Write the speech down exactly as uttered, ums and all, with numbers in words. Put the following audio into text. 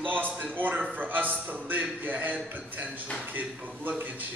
Lost in order for us to live. You had potential, kid, but look at you.